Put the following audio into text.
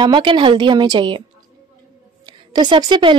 नमक एंड हल्दी हमें चाहिए। तो सबसे पहले।